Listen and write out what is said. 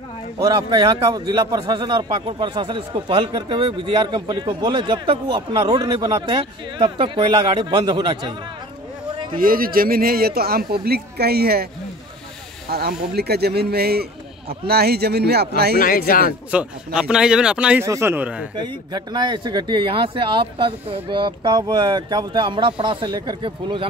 और आपका यहाँ का जिला प्रशासन और पाकुड़ प्रशासन इसको पहल करते हुए VGR company को बोले, जब तक वो अपना रोड नहीं बनाते हैं तब तक कोयला गाड़ी बंद होना चाहिए। तो ये जो ज़मीन है ये तो आम पब्लिक का ही है और आम पब्लिक का ज़मीन में ही अपना ही ज़मीन में अपना ही जमीन अपना ही शोषण हो रहा है। कई घटनाएं ऐसी घटी है। यहाँ से आपका क्या बोलते हैं, अमड़ापड़ा से लेकर के फूलो।